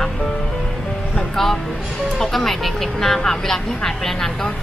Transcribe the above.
แล้วก็ พบกันใหม่ในคลิปหน้าค่ะ เวลาที่หายไปนานๆก็